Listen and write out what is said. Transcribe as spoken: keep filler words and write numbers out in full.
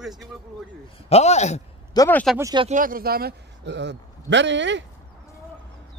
Hele, dobroš, tak počkej, jak to nějak rozdáme. Uh, Berry?